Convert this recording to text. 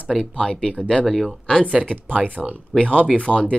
Raspberry Pi Pico W and CircuitPython. We hope you found this